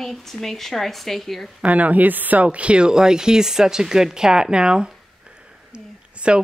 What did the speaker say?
To make sure I stay here. I know, he's so cute. Like, he's such a good cat now. Yeah. So